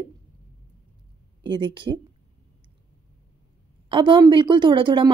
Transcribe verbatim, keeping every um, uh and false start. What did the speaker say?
ये देखिए, अब हम बिल्कुल थोड़ा थोड़ा।